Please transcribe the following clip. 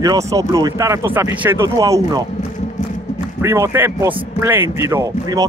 I rossoblù, il Taranto sta vincendo 2-1. Primo tempo splendido, primo